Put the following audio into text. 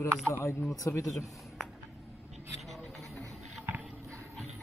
Biraz daha aydınlatabilirim.